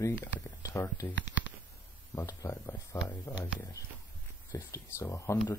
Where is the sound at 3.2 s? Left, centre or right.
Left.